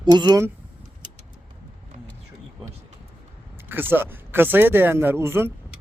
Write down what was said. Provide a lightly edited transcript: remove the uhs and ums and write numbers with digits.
Uzun. Evet, şu ilk baştaki. Kısa. Kasaya değenler uzun.